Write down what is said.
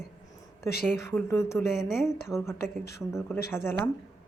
তো সেই ফুল টুল তুলে এনে ঠাকুর ঘরটাকে একটু সুন্দর করে সাজালাম।